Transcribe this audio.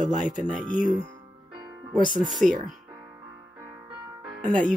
Life and that you were sincere and that you